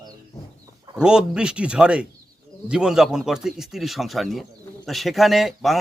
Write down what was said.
রোদ বৃষ্টি ঝড়ে জীবনযাপন করছে স্ত্রীর সংসার নিয়ে। তো সেখানে।